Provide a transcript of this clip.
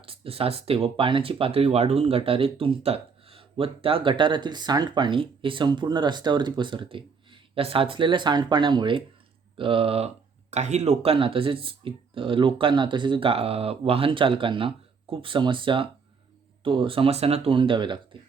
साचते व पाण्याची पातळी वाढून गटारे तुंबतात व त्या गटारातील सांडपाणी हे संपूर्ण रस्त्यावरती पसरते. या साचलेल्या सांडपाण्यामुळे काही लोकांना तसेच वाहनचालकांना खूप समस्यांना तोंड द्यावे लागते.